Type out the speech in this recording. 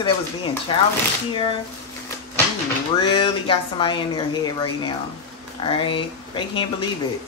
That was being childish here. You really got somebody in their head right now. All right? They can't believe it.